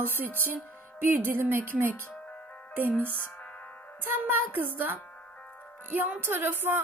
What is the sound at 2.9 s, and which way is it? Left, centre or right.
Speech, left.